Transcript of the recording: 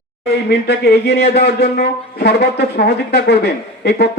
এই মিলটাকে এগিয়ে নিয়ে যাওয়ার জন্য সর্বাত্মক সহযোগিতা করবেন এই।